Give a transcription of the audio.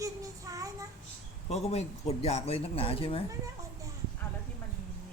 กินมีใช้นะ เขาก็ไม่อดอยากเลยนักหนาใช่ไหม ไม่ได้อดอยาก อ้าวแล้วที่มัน